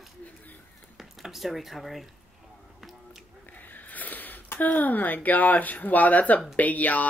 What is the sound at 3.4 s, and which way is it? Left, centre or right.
Speech, left.